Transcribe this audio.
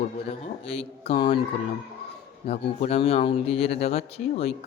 করবো। দেখো এই কান করলাম, দেখো উপরে আমি আঙুল দিয়ে যেটা দেখাচ্ছি ওই।